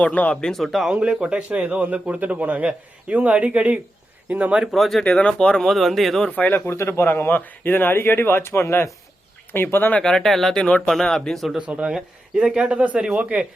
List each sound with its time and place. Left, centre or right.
0.0 s speech: left
0.5 s speech: centre
0.9 s a man's voice: centre
4.7 s speech: centre
5.0 s speech: centre
5.5 s speech: centre
6.7 s a man's voice: left
7.3 s speech: left
9.6 s speech: left
10.0 s speech: centre
10.6 s speech: left
10.8 s speech: centre
11.6 s a man's voice: right